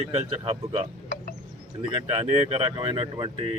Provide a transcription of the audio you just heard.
agriculture హబ్గా, ఎందుకంటే అనేక రకమైనటువంటి